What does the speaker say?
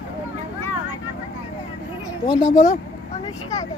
তোমার নাম বলো। অনুষ্কা।